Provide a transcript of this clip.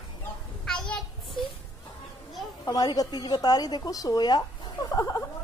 हमारी गति जी बता रही, देखो सोया।